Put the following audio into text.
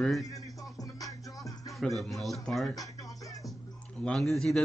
For the most part. As long as he doesn't.